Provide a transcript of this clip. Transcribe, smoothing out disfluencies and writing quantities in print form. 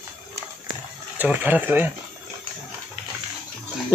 Jamur barat kok ya.